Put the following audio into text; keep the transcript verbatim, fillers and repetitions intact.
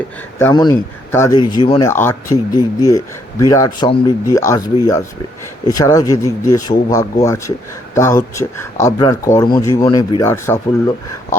তেমনই তাদের জীবনে আর্থিক দিক দিয়ে বিরাট সমৃদ্ধি আসবেই আসবে। এছাড়াও যে দিক দিয়ে সৌভাগ্য আছে তা হচ্ছে আপনার কর্মজীবনে বিরাট সাফল্য।